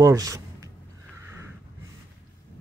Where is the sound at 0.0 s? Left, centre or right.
Centre.